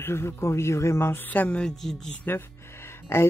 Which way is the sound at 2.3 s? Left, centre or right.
Left.